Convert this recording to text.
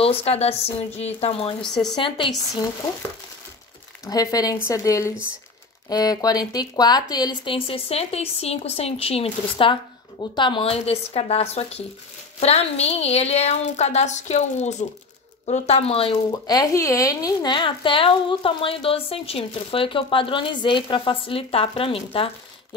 Os cadarcinhos de tamanho 65, a referência deles é 44 e eles têm 65 centímetros, tá? O tamanho desse cadarço aqui. Pra mim, ele é um cadarço que eu uso pro tamanho RN, né? Até o tamanho 12 centímetros. Foi o que eu padronizei pra facilitar pra mim, tá?